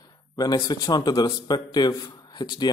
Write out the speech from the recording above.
When I switch on to the respective HDMI